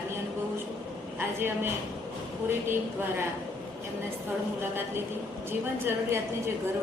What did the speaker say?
અનુભવું છું. આજે અમે પૂરી ટીમ દ્વારા એમને સ્થળ મુલાકાત લીધી. જીવન જરૂરિયાતની જે ઘર